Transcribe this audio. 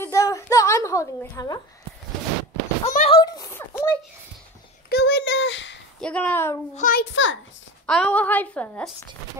No, I'm holding the camera. Am I holding? Am I going to You're gonna hide first? I will hide first.